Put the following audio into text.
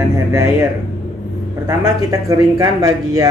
Hair dryer. Pertama kita keringkan bagian.